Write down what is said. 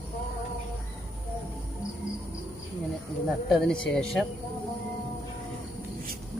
ഇങ്ങനെ ഇത് നട്ടതിന് ശേഷം.